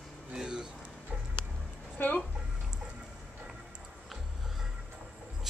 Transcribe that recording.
Jesus. Who?